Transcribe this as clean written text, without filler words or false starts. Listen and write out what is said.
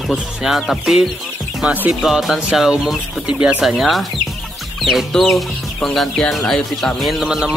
Khususnya, tapi masih perawatan secara umum seperti biasanya, yaitu penggantian air vitamin teman-teman.